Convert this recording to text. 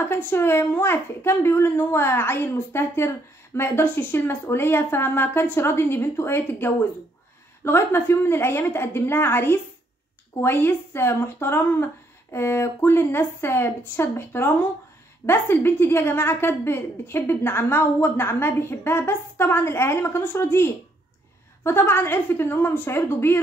كانش موافق، كان بيقول ان هو عيل مستهتر ما يقدرش يشيل مسؤولية، فما كانش راضي ان بنته إيه تتجوزه. لغاية ما في يوم من الأيام اتقدم لها عريس كويس محترم، كل الناس بتشهد باحترامه. بس البنت دي يا جماعة كانت بتحب ابن عمها، وهو ابن عمها بيحبها، بس طبعا الأهالي ما كانوش راضيين. فطبعا عرفت ان هم مش هيرضوا بيه.